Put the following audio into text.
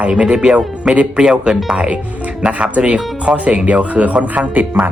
ไม่ได้เบี้ยวไม่ได้เปรี้ยวเกินไปนะครับ จะมีข้อเสียอย่างเดียวคือค่อนข้างติดมัน